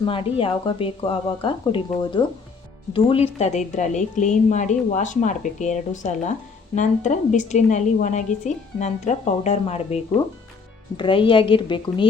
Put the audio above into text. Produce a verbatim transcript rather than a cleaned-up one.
ಮಾಡಿ ಯಾವಾಗ ಬೇಕು ಆವಾಗ ಕುಡಿಬೋದು. ಧೂಳಿರ್ತದೆ ಇದರಲ್ಲಿ, ಕ್ಲೀನ್ ಮಾಡಿ ವಾಶ್ ಮಾಡಬೇಕು ಎರಡು ಸಲ. ನಂತರ ಬಿಸಿಲಿನಲ್ಲಿ ಒಣಗಿಸಿ ನಂತರ ಪೌಡರ್ ಮಾಡಬೇಕು. ಡ್ರೈ ಆಗಿರಬೇಕು. ನೀರು.